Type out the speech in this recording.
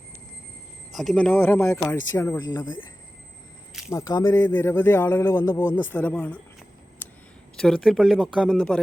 അതിമനോഹരമായ കാഴ്ചയാണ് ഇവിടെ ഉള്ളത്. മക്കാമിൽ നിരവധി ആളുകൾ വന്നു പോകുന്ന സ്ഥലമാണ് ചുരത്തിൽ പള്ളി മക്കാം എന്ന്.